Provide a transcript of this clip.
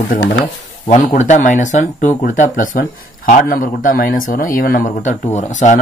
கொடுத்துருக்க பாருங்க. 1 கொடுத்தா -1, 2 கொடுத்தா +1, ஆட் நம்பர் கொடுத்தா மைனஸ் வரும், ஈவன் நம்பர் கொடுத்தா 2 வரும். ஸோ அதனால்.